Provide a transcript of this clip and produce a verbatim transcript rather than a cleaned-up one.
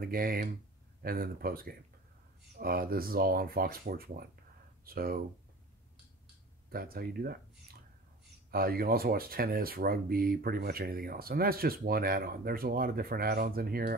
The game, and then the post game. Uh, this is all on Fox Sports one. So that's how you do that. Uh, you can also watch tennis, rugby, pretty much anything else. And that's just one add-on. There's a lot of different add-ons in here.